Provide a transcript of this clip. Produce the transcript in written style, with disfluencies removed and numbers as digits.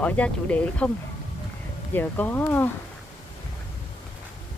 Hỏi ra chủ đề không? Giờ có.